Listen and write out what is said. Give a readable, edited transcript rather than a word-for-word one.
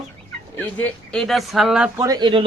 এই যে এটা ছাড়লার পরে এটা।